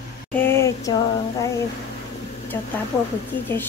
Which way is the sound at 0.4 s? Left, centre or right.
Centre.